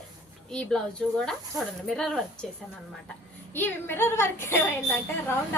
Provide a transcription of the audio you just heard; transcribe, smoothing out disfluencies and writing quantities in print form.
ఈ బ్లౌజ్ కూడా చూడండి, మిర్రర్ వర్క్ చేశాను అనమాట. ఈ మిర్రర్ వర్క్ ఏమైందంటే రౌండ్.